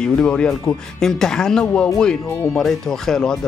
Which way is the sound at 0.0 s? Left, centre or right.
Centre.